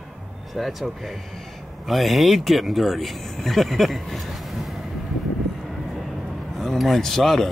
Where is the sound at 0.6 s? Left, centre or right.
Centre.